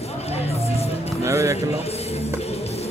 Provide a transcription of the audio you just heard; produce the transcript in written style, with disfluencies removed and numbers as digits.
9 de aquel lado.